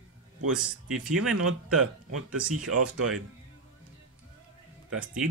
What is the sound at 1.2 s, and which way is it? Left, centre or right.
Speech, right.